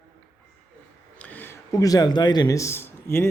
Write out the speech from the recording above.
Bu güzel dairemiz yeni.